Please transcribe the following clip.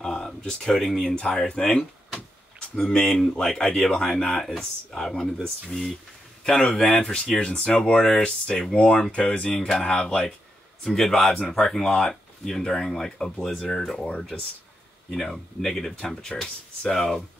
just coating the entire thing. The main like idea behind that is I wanted this to be kind of a van for skiers and snowboarders, stay warm, cozy, and kind of have like some good vibes in the parking lot, even during like a blizzard or just, you know, negative temperatures. So